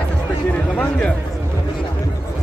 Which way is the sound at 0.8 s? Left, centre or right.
Centre.